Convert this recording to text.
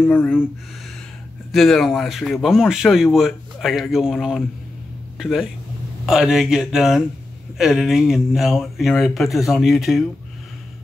In my room. Did that on last video, but I'm going to show you what I got going on today. I did get done editing, and now I'm ready to put this on YouTube.